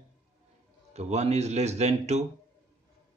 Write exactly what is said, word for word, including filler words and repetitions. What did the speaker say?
તો one is less than two.